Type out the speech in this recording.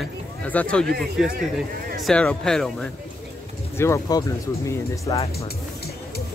As I told you before yesterday, cero pedo, man. Zero problems with me in this life, man.